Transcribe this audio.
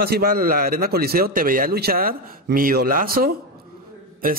Iba a la Arena Coliseo, te veía luchar, mi idolazo.